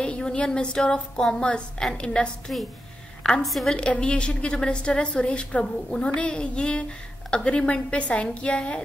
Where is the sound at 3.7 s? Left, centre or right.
Centre.